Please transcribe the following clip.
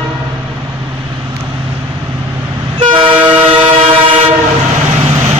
(no speech)